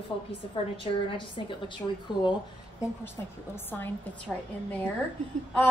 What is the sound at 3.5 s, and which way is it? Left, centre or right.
Speech, centre.